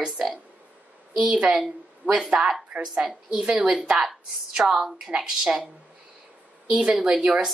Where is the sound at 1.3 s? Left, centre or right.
Right.